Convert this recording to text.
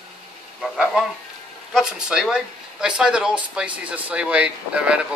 Like that one. Got some seaweed. They say that all species of seaweed are edible.